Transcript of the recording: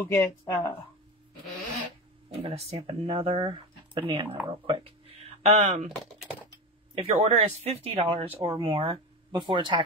Get, I'm going to stamp another banana real quick. If your order is $50 or more before tax.